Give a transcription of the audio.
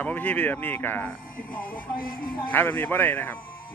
บ่มีทีวีแบบนี้ก็ หาแบบนี้บ่ได้นะครับ